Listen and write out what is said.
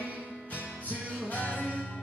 To hide.